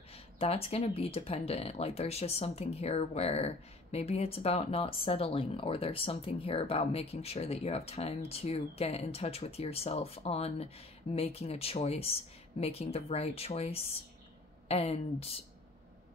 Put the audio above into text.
That's going to be dependent. Like, there's just something here where maybe it's about not settling, or there's something here about making sure that you have time to get in touch with yourself on making a choice, making the right choice, and